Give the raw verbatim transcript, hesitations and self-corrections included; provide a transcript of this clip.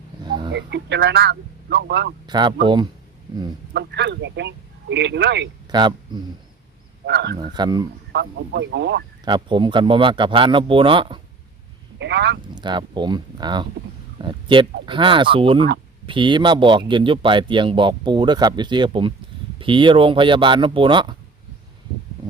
อ่า พิจารณาลองเบิ่ง ครับผมอืม มันคือกับเป็นเรียนเลย ครับอืม เออ คัน ฟังหูค่อยหู ครับผมคันบ่มากกับพานเนาะปูเนาะ นะ ครับผมเอาเจ็ดห้าศูนย์ผีมาบอกเย็นอยุปลายเตียงบอกปูด้วยครับอีซี่ครับผม ผีโรงพยาบาลเนาะปูเนาะ